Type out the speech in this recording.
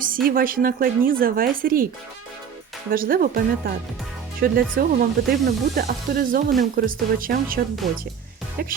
Всі ваші накладні за весь рік. Важливо пам'ятати, що для цього вам потрібно бути авторизованим користувачем в чат-боті. Якщо